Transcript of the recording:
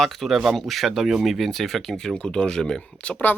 Które Wam uświadomią mniej więcej, w jakim kierunku dążymy. Co prawda.